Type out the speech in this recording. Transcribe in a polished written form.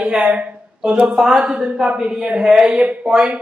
है। तो जो 5 दिन का पीरियड है ये 0.